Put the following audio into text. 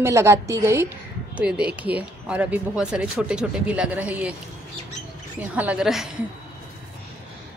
मैं लगाती गई। तो ये देखिए, और अभी बहुत सारे छोटे छोटे भी लग रहे हैं, ये यहाँ लग रहा है।